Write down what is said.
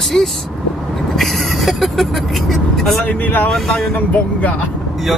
Sis. Ala, inilawan tayo ng bongga.